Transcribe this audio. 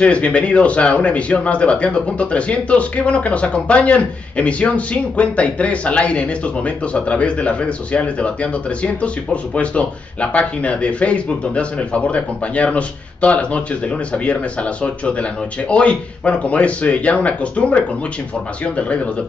Bienvenidos a una emisión más de Bateando Punto 300. Qué bueno que nos acompañan. Emisión 53 al aire en estos momentos a través de las redes sociales de Bateando 300 y por supuesto la página de Facebook donde hacen el favor de acompañarnos todas las noches de lunes a viernes a las 8 de la noche. Hoy, bueno, como es ya una costumbre, con mucha información del rey de los deportes.